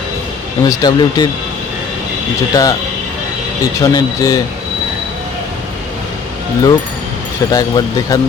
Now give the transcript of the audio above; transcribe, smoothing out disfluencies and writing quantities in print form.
এমএসডব্লিউটির যেটা পিছনের যে লুক সেটা একবার দেখান।